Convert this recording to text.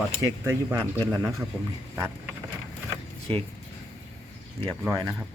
เช็คแต่อยู่บ้านเพิ่นแล้วนะครับผมนี่ตัด เช็ค เรียบร้อยนะครับ